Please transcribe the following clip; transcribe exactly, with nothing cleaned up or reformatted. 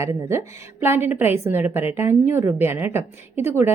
വരുന്നത്. പ്ലാന്റിന്റെ പ്രൈസ് ഒന്നുകൂടെ പറയട്ടെ, അഞ്ഞൂറ് രൂപയാണ് കേട്ടോ. ഇത് കൂടാതെ.